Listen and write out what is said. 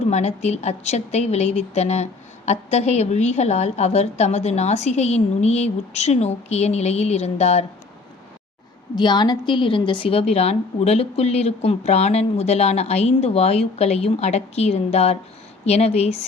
மனத்தில் அச்சத்தை விளைவித்தன. அத்தகைய விழிகளால் அவர் தமது நாசிகையின் நுனியை உற்று நோக்கிய நிலையில் இருந்தார். தியானத்தில் இருந்த சிவபிரான் உடலுக்குள்ளிருக்கும் பிராணன் முதலான ஐந்து வாயுக்களையும் அடக்கியிருந்தார். எனவே.